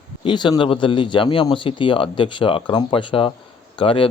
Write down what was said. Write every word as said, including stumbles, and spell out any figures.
ಈ ಸಂದರ್ಭದಲ್ಲಿ ಜಾಮಿಯಾ ಮಸೀದಿಯ ಅಧ್ಯಕ್ಷ ಅಕ್ರಮ್ ಪಾಷಾ, ಕಾರ್ಯ.